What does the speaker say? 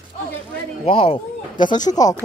Wow, that's what you call.